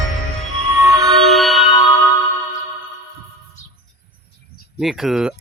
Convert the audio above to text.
นี่คือ